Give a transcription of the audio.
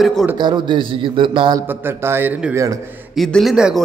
അവർ കൊടുക്കാൻ ഉദ്ദേശിക്കുന്നത് 48,000 രൂപയാണ്. ഇതിൽ.